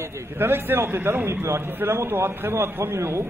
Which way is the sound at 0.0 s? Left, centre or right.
Right.